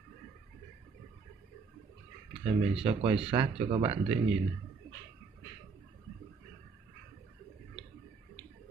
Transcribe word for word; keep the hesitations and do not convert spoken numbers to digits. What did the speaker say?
Đây, mình sẽ quay sát cho các bạn dễ nhìn.